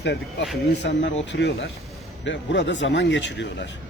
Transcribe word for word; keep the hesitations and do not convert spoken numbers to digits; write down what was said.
Gösterdik. Bakın insanlar oturuyorlar ve burada zaman geçiriyorlar.